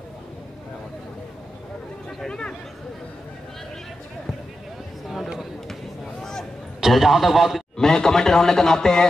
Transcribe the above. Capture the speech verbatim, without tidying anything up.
जहां तक बात, मैं कमेंटर होने के नाते।